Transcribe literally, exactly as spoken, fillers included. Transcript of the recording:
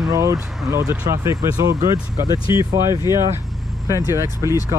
Road and loads of traffic, but it's all good. Got the T five here, plenty of ex-police cars.